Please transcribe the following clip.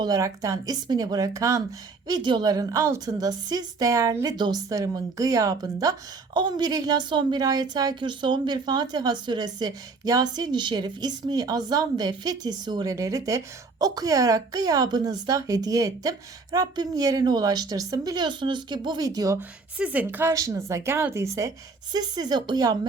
Olaraktan ismini bırakan videoların altında siz değerli dostlarımın gıyabında 11 İhlas, 11 Ayetel Kürsi, 11 Fatiha Suresi, Yasin-i Şerif, İsmi Azam ve Fetih sureleri de okuyarak gıyabınızda hediye ettim. Rabbim yerine ulaştırsın. Biliyorsunuz ki bu video sizin karşınıza geldiyse siz size uyan